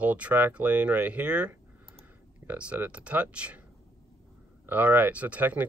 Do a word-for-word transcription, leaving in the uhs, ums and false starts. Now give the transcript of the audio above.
Whole track lane right here. You got to set it to touch. All right, so technically